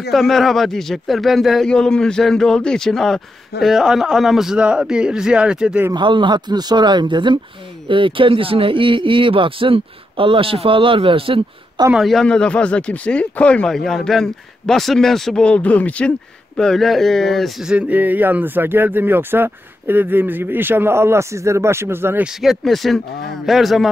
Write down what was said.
Da merhaba diyecekler. Ben de yolumun üzerinde olduğu için anamızı da bir ziyaret edeyim, halını hatırını sorayım dedim. Kendisine iyi baksın. Allah şifalar versin. Ama yanına da fazla kimseyi koymayın. Yani ben basın mensubu olduğum için böyle sizin yanınıza geldim. Yoksa dediğimiz gibi inşallah Allah sizleri başımızdan eksik etmesin. Amin. Her zaman.